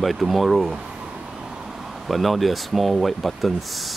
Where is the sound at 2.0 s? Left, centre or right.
Centre.